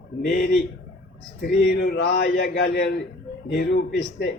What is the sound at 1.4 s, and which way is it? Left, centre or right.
A man's voice, left.